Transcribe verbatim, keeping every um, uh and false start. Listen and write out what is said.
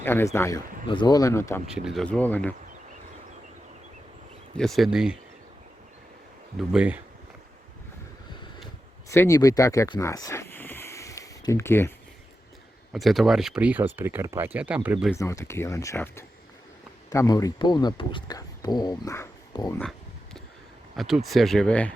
Я не знаю, дозволено там чи не дозволено. Ясени, дуби. Все ніби так, як в нас. Тільки оце товариш приїхав з Прикарпаття, а там приблизно такий ландшафт. Там, говорить, повна пустка. Повна, повна. А тут все живе.